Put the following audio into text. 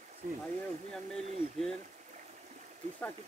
Sim. Aí eu vinha meio ligeiro. Isso aqui.